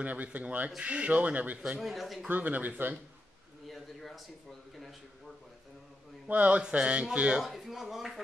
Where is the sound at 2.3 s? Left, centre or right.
Right.